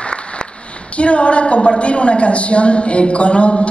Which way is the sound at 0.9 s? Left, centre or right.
Left.